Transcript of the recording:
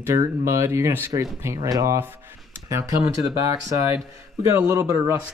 Dirt and mud, you're gonna scrape the paint right off. Now coming to the back side, we got a little bit of rust.